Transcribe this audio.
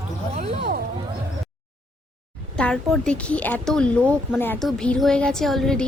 তারপর দেখি এত লোক, মানে এত ভিড় হয়ে গেছে অলরেডি।